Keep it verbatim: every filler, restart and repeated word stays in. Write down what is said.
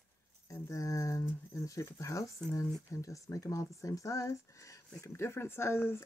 And then in the shape of the house, and then you can just make them all the same size, make them different sizes.